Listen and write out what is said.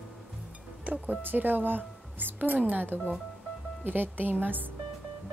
とこちらはスプーンなどを入れています。